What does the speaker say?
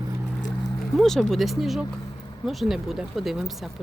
Може, буде сніжок, може, не буде. Подивимося.